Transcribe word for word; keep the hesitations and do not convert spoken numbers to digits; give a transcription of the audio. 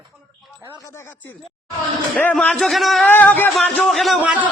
এবারকার দেখাচ্ছি। এ মারছো কেন? এ ওকে মারছো কেন? মারছো।